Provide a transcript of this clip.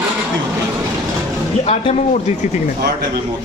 ये 8 mm होती है इसकी थिकनेस। 8 mm।